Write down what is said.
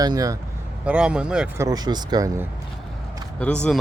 Рами, ну, як в хорошій Сканії. Резина.